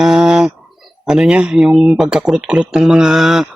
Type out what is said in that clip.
Ano niya, yung pagkakulot-kulot ng mga